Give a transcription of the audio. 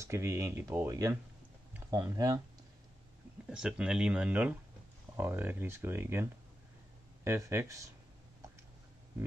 Skal vi egentlig bruge igen formlen her. Jeg sætter den er lige med 0, og jeg kan lige skrive det igen. Fx.